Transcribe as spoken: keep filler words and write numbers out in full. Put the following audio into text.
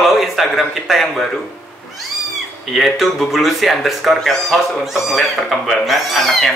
Follow Instagram kita yang baru, yaitu bubulusi underscore cathouse untuk melihat perkembangan anaknya.